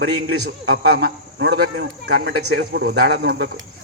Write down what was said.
ಬರೀ ಇಂಗ್ಲೀಷು. ಅಪ್ಪ ಅಮ್ಮ ನೋಡ್ಬೇಕು ನೀವು, ಕಾನ್ವೆಂಟಿಗೆ ಸೇರಿಸ್ಬಿಟ್ಟು ಒದ್ದಾಡೋದು ನೋಡ್ಬೇಕು.